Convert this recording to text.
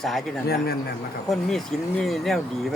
ษาอยู่นั่นล่ะ แม่นๆๆนะครับ คนมีศีลมีแนวดี